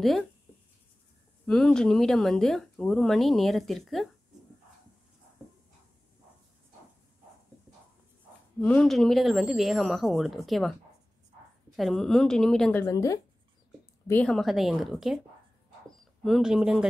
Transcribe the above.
3 நிமிடம் வந்து 1 மணி நேரத்திற்கு 3 நிமிடங்கள் வந்து வேகமாக ஓடுது. ஓகேவா? சரி, 3 நிமிடங்கள் வந்து வேகமாக தான் இயங்குது. ஓகே, 3 நிமிடங்கள்.